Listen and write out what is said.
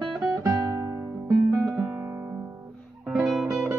(no speech)